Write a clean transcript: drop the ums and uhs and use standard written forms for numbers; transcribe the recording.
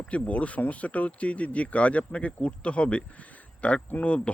সবচেয়ে বড় সমস্যাটা হচ্ছে এই যে, যে কাজ আপনাকে করতে হবে তার কোনো।